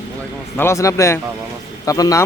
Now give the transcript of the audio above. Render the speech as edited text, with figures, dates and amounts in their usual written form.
ভালো আছেন আপনি? আপনার নাম?